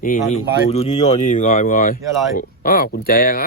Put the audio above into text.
นี่นี่ ดูไม้ ดูนี่ยอดนี่เป็นไงเป็นไง นี่อะไร โอ้อ้าวกุญแจไง